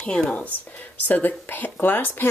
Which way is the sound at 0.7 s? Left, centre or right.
Left.